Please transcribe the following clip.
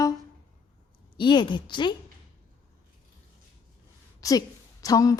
이해됐지? 즉, 정.